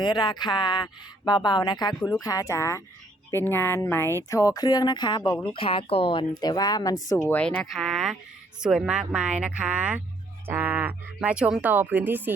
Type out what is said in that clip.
ราคาเบาๆนะคะ คุณลูกค้าจ๋าเป็นงานไหมทอเครื่องนะคะ บอกลูกค้าก่อน แต่ว่ามันสวยนะคะ สวยมากมายนะคะจ้ามาชมต่อพื้นที่